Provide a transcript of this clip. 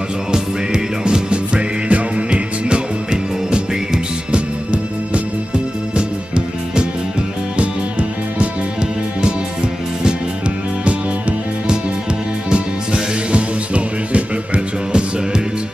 Of freedom, freedom needs no people beams. Same old stories in perpetual sakes.